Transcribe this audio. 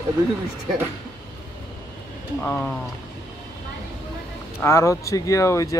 220 টাকা। আর হচ্ছে গিয়া ওই যে।